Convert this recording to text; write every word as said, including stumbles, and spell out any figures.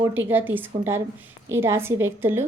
పోటీగా తీసుకుంటారు. ఈ రాశి వ్యక్తులు.